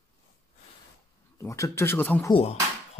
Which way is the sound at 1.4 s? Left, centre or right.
Centre.